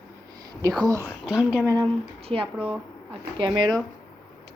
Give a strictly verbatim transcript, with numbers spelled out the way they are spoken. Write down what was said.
દેખો, drone camera છે આપણો આ કેમેરો.